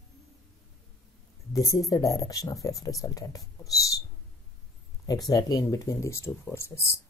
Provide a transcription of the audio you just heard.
This is the direction of F resultant force, exactly in between these two forces.